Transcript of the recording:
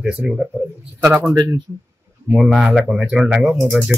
ଉଦ୍ଦେଶ୍ୟରେ ଏଗୁଡ଼ା କରାଯାଉଛି। ସାର୍, ଆପଣ ଡେଜିନେସନ୍? ମୋ ନାଁ ହେଲା କହ୍ନେଇଚରଣ ଡାଙ୍ଗ, ମୁଁ ରାଜ୍ୟ।